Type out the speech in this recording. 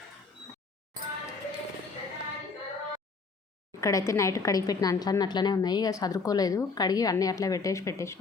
ఇక్కడైతే నైట్ కడిగి పెట్టిన అంట్లన్నీ అట్లనే ఉన్నాయి, ఇక చదురుకోలేదు. కడిగి అన్నీ అట్లా పెట్టేసి.